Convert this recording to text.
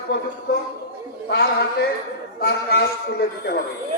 উপযুক্ত তার হাতে তার কাজ তুলে দিতে হবে।